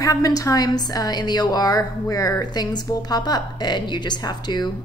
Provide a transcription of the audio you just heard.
There have been times in the OR where things will pop up and you just have to